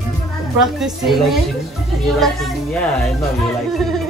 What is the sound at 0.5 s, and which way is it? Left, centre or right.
Speech, centre.